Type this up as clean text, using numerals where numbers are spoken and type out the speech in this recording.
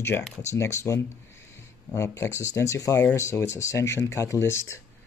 Jack. What's the next one? Plexus Densifier. So it's Ascension Catalyst.